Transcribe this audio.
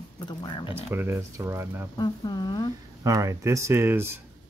With a worm in it. That's what it is. It's a rotten apple. Mm-hmm. All right, this is